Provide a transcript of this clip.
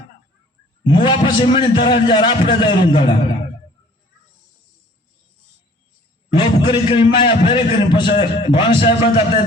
મુવા પછી મણી ધરાડ જાય, રાફડે જાય રૂંધાડા. લોભ કરી કરી માયા ફેરે કરી પછી ભણ સાહેબ હતા તે.